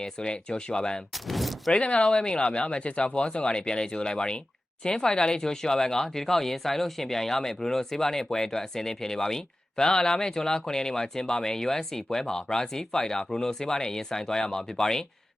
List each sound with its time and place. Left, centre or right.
0.0 s speech: left
1.3 s speech: centre
1.7 s speech: left